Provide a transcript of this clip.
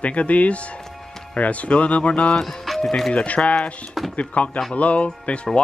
Think of these? Are you guys feeling them or not? Do you think these are trash? Leave a comment down below. Thanks for watching.